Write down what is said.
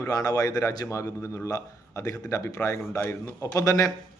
ഒരു ആണവായുധ രാജ്യമാകുന്നതെന്നുള്ള അദ്ദേഹത്തിന്റെ അഭിപ്രായങ്ങളുണ്ടായിരുന്നു. ഒപ്പം തന്നെ